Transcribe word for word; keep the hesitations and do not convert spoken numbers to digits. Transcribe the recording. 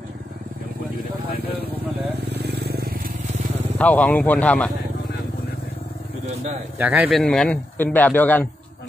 เท่าของลุงพลทำอ่ะ คือเดินได้ อยากให้เป็นเหมือนเป็นแบบเดียวกัน